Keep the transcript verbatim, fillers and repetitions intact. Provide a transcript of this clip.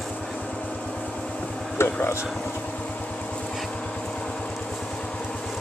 Go across.